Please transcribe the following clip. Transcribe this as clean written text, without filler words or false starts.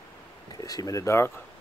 Okay, see me in the dark?